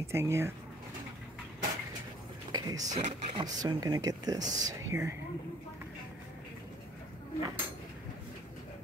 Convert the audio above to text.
Anything yet. Okay, so also I'm going to get this here.